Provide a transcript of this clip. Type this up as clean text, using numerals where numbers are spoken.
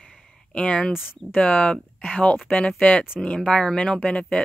And the health benefits and the environmental benefits.